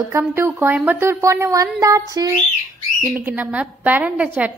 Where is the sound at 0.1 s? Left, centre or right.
Right.